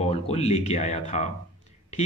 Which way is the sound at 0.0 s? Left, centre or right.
Centre.